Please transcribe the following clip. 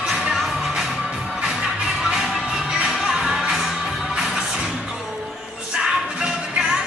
Goes out with other guys.